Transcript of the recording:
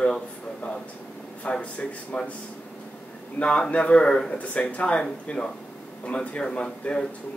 For about 5 or 6 months. Never at the same time, you know, a month here, a month there, 2